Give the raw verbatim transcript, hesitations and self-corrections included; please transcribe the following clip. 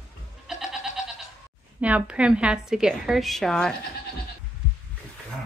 Now Prim has to get her shot.